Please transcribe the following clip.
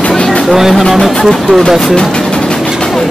এবং এখানে অনেক ফুড কোর্ট আছে।